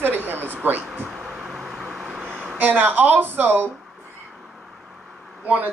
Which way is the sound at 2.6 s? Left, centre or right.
Right.